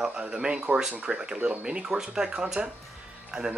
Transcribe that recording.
the main course and create like a little mini course with that content. And then